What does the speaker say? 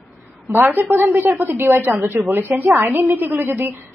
ভারতের প্রধান বিচারপতি ডিওয়াই চন্দ্রচূড় বলেছেন যে আইনের নীতিগুলি যদি